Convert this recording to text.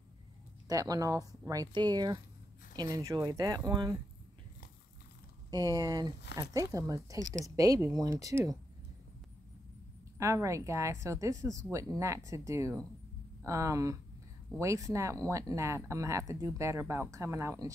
That one off right there and enjoy that one. And I think I'm going to take this baby one too. All right, guys, so this is what not to do. Waste not, want not. I'm going to have to do better about coming out and